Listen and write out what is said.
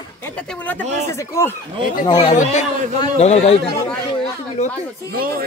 Este tibulote pero se secó. No, no, no, no. No.